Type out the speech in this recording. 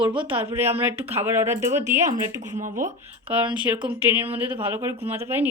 করবো, তারপরে আমরা একটু খাবার অর্ডার দেবো, দিয়ে আমরা একটু ঘুমাবো, কারণ সেরকম ট্রেনের মধ্যে তো ভালো করে ঘুমাতে পারিনি।